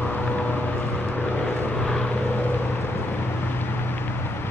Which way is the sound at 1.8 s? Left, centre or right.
Centre.